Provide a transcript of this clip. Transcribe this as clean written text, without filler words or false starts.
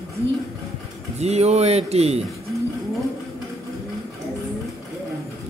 G. GOAT. G O.